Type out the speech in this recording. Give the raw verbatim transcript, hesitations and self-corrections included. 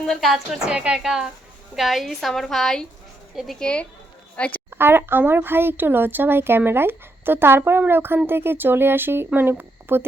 সুন্দর কাজ করছে একা একা। গাইস, আমার ভাই এদিকে। আর আমার ভাই একটু লজ্জা পায় ক্যামেরায়। তো তারপর আমরা ওখান থেকে চলে আসি, মানে। প্রতি।